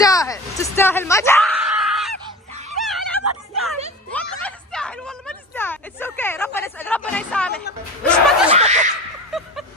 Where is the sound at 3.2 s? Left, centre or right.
Right.